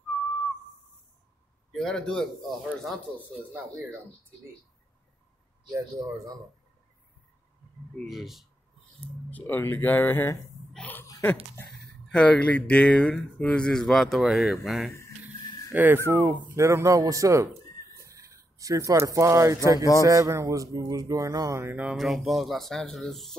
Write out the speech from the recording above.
You gotta do it horizontal so it's not weird on the TV. You gotta do it horizontal. Who's this? This ugly guy right here. Ugly dude. Who's this vato right here, man? Hey, fool. Let him know what's up. Street Fighter 5, Tekken 7, what's going on, you know what I mean? Drunk Bones, Los Angeles.